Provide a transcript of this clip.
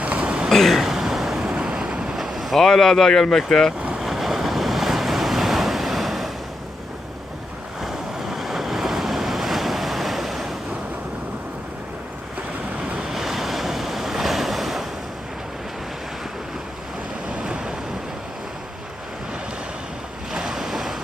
Hala daha gelmekte.